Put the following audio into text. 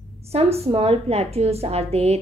Some small plateaus are there.